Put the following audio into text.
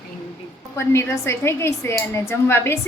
બપોરની રસોઈ થઈ ગઈ છે અને જમવા બેસી.